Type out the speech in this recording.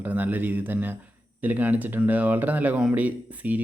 വളരെ നല്ല രീതിയിൽ തന്നെ ഇതിൽ കാണിച്ചിട്ടുണ്ട്. വളരെ നല്ല കോമഡി.